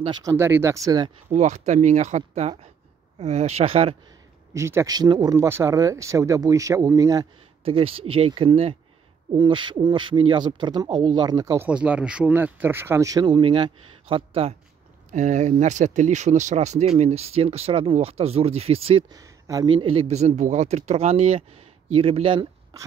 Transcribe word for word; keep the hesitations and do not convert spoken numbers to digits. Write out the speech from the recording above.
Урнашканда редакциядә ул вакытта миңа хатта шәһәр җитәкчесенең урынбасары сәүдә буенча ул миңа теге җәй көнне уңыш уңыш мин язып тордым авылларны, колхозларны. Шуны тырышкан өчен ул миңа хатта нәрсә тели, шуны сорасын дип, мин стенка сорадым. Ул вакытта зур дефицит. Ә мин элек безнең бухгалтер торган иде, ире белән.